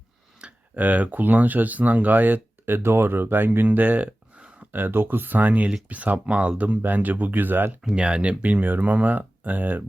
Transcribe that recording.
Kullanış açısından gayet doğru. Ben günde 9 saniyelik bir sapma aldım. Bence bu güzel. Yani bilmiyorum ama.